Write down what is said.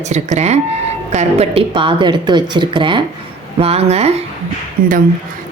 வச்சுருக்கிறேன். கருப்பட்டி பாகு எடுத்து வச்சுருக்கிறேன். வாங்க இந்த